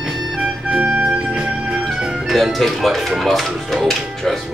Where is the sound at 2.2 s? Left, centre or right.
Centre.